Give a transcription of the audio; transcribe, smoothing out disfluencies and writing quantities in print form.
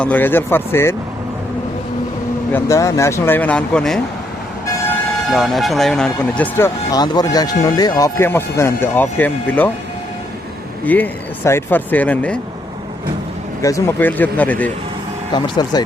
100 గజాలు for sale. ఇదంతా national highway ఆనుకొని, నేషనల్ హైవే ఆనుకొని జస్ట్ ఆనందపురం జంక్షన్ నుండి హాఫ్ కేఎం వస్తుంది అంతే. Half KM below ఈ site for sale అండి. గజం 30,000 చెప్తున్నారు. ఇది కమర్షియల్ సైట్.